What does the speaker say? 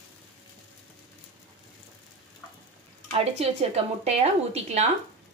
அடிச்சு வச்சிருக்க முட்டையை ஊற்றிக்கலாம்.